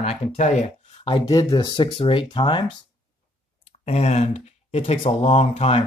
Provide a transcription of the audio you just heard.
And I can tell you, I did this 6 or 8 times, and it takes a long time.